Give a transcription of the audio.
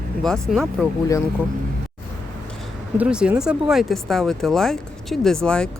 Вас на прогулянку. Друзі, не забувайте ставити лайк чи дизлайк.